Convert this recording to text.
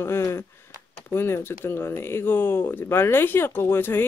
예. 보이네요. 어쨌든 간에. 이거 이제 말레이시아 거고요. 저희.